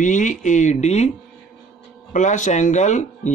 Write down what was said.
BAD plus angle